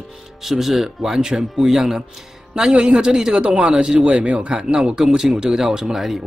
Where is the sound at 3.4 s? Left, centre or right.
Right; by 6.2 s centre.